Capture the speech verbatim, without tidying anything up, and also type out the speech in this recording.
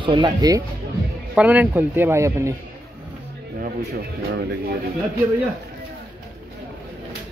सोलह a permanent खुलती है भाई अपनी। यहाँ पूछो, यहाँ मिलेगी। भैया।